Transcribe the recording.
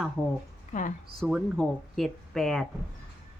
6 ค่ะ 0678